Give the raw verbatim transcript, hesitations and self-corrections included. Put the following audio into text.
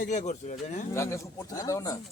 এগুলো করছিল, তাই না? রাকেশ, উপর থেকে দাও না।